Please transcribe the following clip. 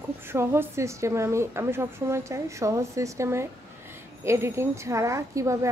খুব সহজ সিস্টেমে আমি সবসময় চাই সহজ সিস্টেমে এডিটিং ছাড়া কিভাবে।